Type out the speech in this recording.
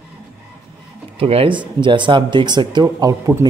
तो गाइज़ जैसा आप देख सकते हो आउटपुट।